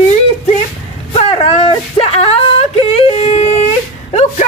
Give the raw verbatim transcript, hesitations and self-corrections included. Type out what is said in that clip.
Isip para sa akin.